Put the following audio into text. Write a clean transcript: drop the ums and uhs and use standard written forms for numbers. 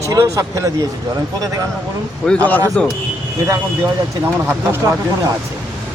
ছিল সব ফেলে দিয়েছে জল। আমি কোথা থেকে আনবো বলুন? ওই জল আছে তো? এটা এখন দেওয়া যাচ্ছে না, আমার হাতটা ধোয়ার জন্য আছে।